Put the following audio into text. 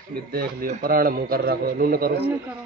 ये देख लियो, पराण मुंह कर रखो, नून करो।